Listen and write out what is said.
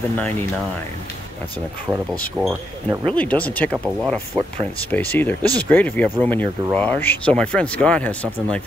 $7.99. That's an incredible score. And it really doesn't take up a lot of footprint space either. This is great if you have room in your garage. So my friend Scott has something like